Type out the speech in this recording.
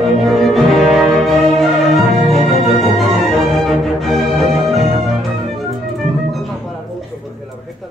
No podemos parar mucho porque la orquesta.